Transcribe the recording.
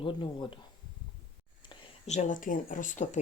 Холодну воду. Желатин розтопив.